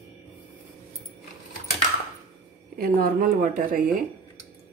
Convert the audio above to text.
ये normal water है ये।